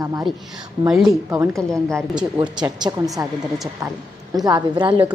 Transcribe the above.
మారి మళ్ళీ పవన్ కళ్యాణ్ గారి గురించి ఓ చర్చ కొనసాగిందని చెప్పాలి. ఇక ఆ వివరాల్లోకి.